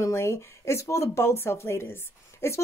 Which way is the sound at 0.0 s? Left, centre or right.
Left.